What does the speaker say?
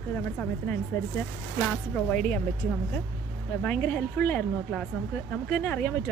നമ്മുടെ സമയത്തിനനുസരിച്ച് class provide ചെയ്യാൻ പറ്റി. നമുക്ക് ഭയങ്കര ഹെൽപ്ഫുള്ളായിരുന്നു ആ ക്ലാസ്. നമുക്ക് തന്നെ അറിയാൻ പറ്റും.